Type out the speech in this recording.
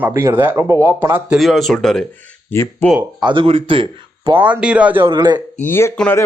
அப்படிங்கிறத ரொம்ப ஓப்பனாக தெளிவாக சொல்லிட்டாரு. இப்போ அது குறித்து பாண்டிராஜ் அவர்களே இயக்குனரே.